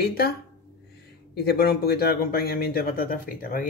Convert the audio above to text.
Y se pone un poquito de acompañamiento de patata frita. Para